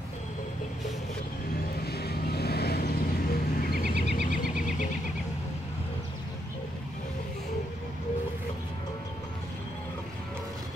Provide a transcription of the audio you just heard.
(no speech)